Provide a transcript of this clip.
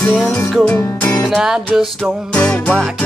Things go, and I just don't know why.